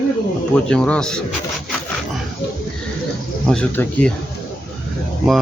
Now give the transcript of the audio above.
А потім раз. Ось отакі.